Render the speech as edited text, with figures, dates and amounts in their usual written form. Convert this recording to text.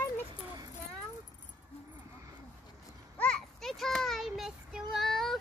Mr. Wolf now? What's the time, Mr. Wolf?